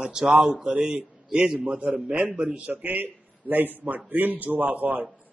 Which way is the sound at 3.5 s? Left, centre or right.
Right.